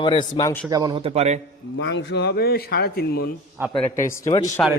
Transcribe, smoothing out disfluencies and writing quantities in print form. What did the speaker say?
মাংস কেমন হতে পারে? মাংস হবে 3.5 মণ। আপনার একটা এস্টিমেট সাড়ে।